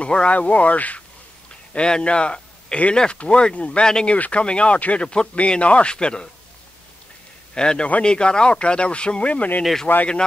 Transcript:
Where I was, and he left word in Banning he was coming out here to put me in the hospital. And when he got out there, there were some women in his wagon.